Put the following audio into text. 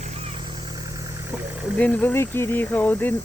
Один великий ріг, а один.